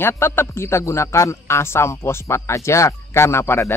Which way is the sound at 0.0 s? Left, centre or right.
Left.